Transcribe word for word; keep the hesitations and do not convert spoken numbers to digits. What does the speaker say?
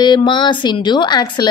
Mass into acceleration.